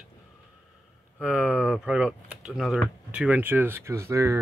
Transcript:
Probably about another 2 inches because they're